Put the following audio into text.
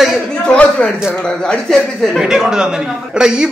നീ ചോദിച്ചു മേടിച്ചാ അടിച്ചേൽപ്പിച്ചല്ലേ? വീട്ടിൽ കൊണ്ട് തന്നെ. എടാ ഈ.